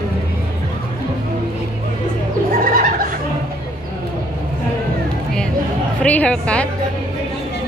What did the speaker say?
Ayan. Free haircut.